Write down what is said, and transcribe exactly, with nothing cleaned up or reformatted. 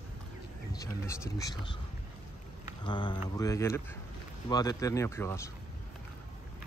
Heykelleştirmişler. Ha, buraya gelip ibadetlerini yapıyorlar.